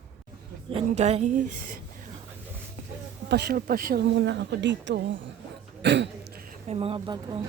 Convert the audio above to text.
Yan guys. Pasyal-pasyal muna ako dito. May mga bago.